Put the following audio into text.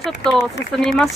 ちょっと進みまし